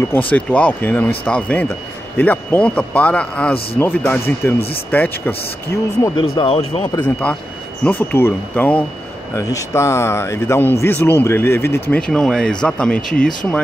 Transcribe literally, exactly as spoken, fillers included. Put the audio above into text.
Conceitual, que ainda não está à venda, ele aponta para as novidades em termos estéticas que os modelos da Audi vão apresentar no futuro. Então, a gente tá, ele dá um vislumbre, ele evidentemente não é exatamente isso, mas